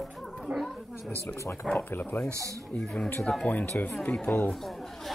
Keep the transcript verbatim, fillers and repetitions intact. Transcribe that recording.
So this looks like a popular place, even to the point of people.